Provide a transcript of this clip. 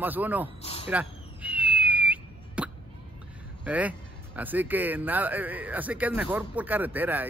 Más uno, mira. Así que nada, así que es mejor por carretera.